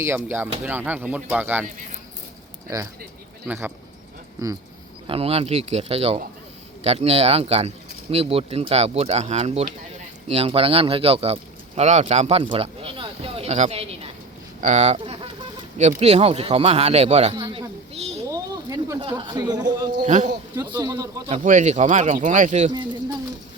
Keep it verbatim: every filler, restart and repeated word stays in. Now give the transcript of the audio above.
เยี่ยมยามพี่น้องทางสมุทรปราการ เออ นะครับ อืมทางโรงงานที่เกียรติเขาเจ้า จัดไงอลังการมีบุตรสินค้าบุตรอาหารบุตรเอียงพนักงานเขาเจ้ากับเราๆสามพันพอละ นะครับ อ่า เดี๋ยวพี่เฮาสิเขามาหาได้บ่ล่ะ เห็นคนจดซื้อ ฮะ จดซื้อ คันผู้ใดสิเขามาต้องส่งรายชื่อ แม่นเห็นทาง